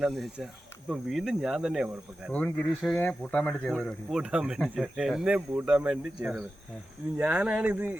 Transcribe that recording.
എന്താന്ന് വെച്ചാൽ ഇപ്പം വീണ്ടും ഞാൻ തന്നെയാണ് കുഴപ്പക്കാരൻ. റോബിൻ ഗിരീഷിനെ പൂട്ടാൻ വേണ്ടി ചെയ്ത പരിപാടി. പൂട്ടാൻ വേണ്ടി ചെയ്തത്, എന്നെ പൂട്ടാൻ വേണ്ടി ചെയ്തത്. ഇത് ഞാനാണിത്.